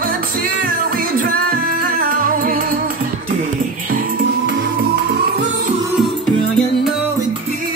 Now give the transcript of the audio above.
Until we drown. Girl, you know it.